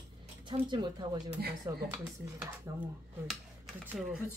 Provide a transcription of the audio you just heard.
참지 못하고 지금 벌써 먹고 있습니다. 너무 그 부추.